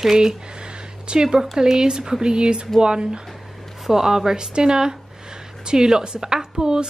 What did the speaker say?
Two broccolis, we'll probably use one for our roast dinner. Two lots of apples.